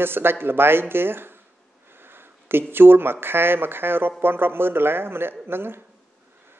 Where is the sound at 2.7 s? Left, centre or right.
Right.